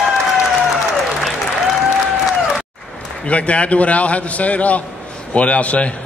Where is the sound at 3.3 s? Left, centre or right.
Left.